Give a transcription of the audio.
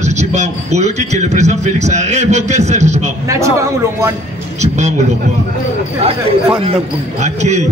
Tshibangu. Boyoki que le président Félix a révoqué Serge Tshibangu. Na Tshibangu longwani. Tshibangu longwani. Ake.